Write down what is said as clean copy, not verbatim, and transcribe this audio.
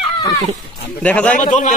দেখা যায়।